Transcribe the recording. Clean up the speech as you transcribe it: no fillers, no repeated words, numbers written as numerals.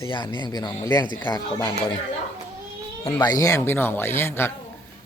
ตะยานแห้งพี่น้องมาเลี้ยงสิกาเข้าบ้านบ่นี่ มันไหวแห้งพี่น้องไหวแห้งครับ